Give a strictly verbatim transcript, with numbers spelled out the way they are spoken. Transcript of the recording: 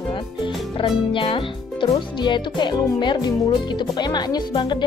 Renyah, terus dia itu kayak lumer di mulut gitu, pokoknya maknyus banget deh.